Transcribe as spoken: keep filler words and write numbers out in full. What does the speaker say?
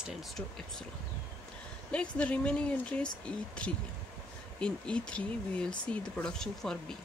Tends to epsilon. Next, the remaining entry is E three. In E three, we will see the production for B.